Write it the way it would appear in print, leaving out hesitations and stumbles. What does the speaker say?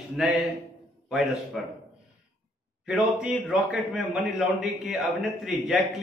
नए वायरस पर। फिरौती रॉकेट में मनी लॉन्ड्रिंग की अभिनेत्री।